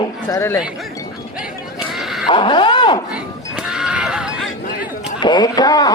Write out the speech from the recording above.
సరేలే. ఆహా! కేక.